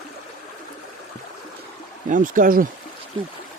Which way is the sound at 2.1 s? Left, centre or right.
Right.